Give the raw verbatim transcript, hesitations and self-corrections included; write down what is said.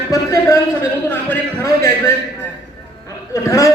प्रत्येक ग्रामसभेमधून आपण एक ठराव घ्यायचा आहे. तो ठराव.